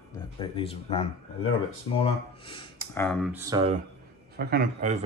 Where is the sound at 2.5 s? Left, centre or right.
Centre.